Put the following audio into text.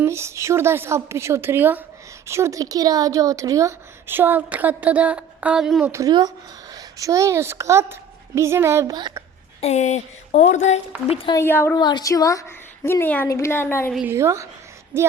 Şurada sapmış oturuyor. Şurada kiracı oturuyor. Şu alt katta da abim oturuyor. Şu en üst kat bizim ev bak. Orada bir tane yavru var, Şiva. Yine yani bilenler biliyor. Diğer